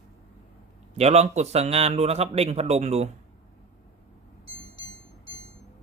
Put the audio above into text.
เดี๋ยวลองกดสั่งงานดูนะครับ เด้งพัดลมดู